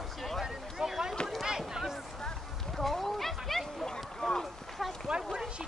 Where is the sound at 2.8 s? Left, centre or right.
Centre.